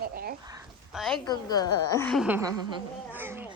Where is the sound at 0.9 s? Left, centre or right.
Centre.